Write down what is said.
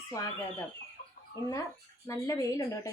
സ്വാഗതം. ഇന്ന് നല്ല വെയിലുണ്ട് കേട്ടോ.